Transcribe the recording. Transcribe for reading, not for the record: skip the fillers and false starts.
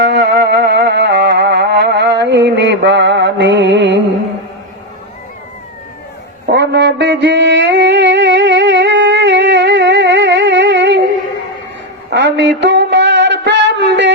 নিবানি। ও নবীজি, আমি তোমার প্রেম।